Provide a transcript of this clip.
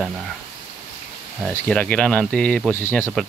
Sana. Nah, kira-kira nanti posisinya seperti.